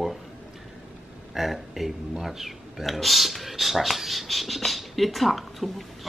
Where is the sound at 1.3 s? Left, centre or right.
Centre.